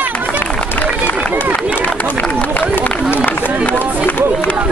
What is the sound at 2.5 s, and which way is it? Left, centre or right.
Run, left.